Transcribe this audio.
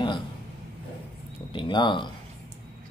ஓகேங்களா?